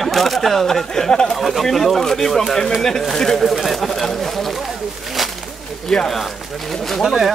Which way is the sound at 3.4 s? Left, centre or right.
Centre.